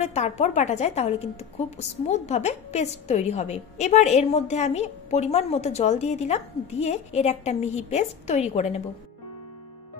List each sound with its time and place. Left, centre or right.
0.0 s a woman's voice: centre